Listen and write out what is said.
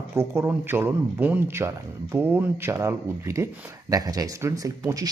প্রকরণ চলন বন চারাল উদ্ভিদে দেখা যায়। স্টুডেন্টস, এই 25।